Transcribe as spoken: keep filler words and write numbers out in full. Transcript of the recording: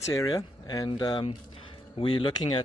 Area, and um, we're looking at.